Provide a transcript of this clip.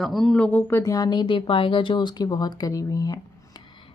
उन लोगों पर ध्यान नहीं दे पाएगा जो उसके बहुत करीबी हैं।